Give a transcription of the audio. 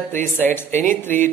Three sides, any three.